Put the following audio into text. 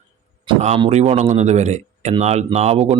ആ മുറിവുണങ്ങുന്നത് വരെ. എന്നാൽ നാവുകൊണ്ട്.